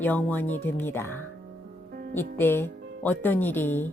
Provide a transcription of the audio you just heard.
영원이 됩니다. 이때 어떤 일이